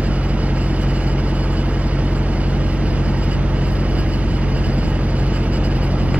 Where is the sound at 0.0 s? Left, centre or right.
Right.